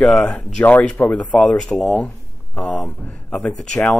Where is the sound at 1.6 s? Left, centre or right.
Centre.